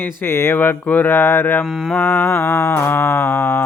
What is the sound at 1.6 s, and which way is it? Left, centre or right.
Mantra, centre.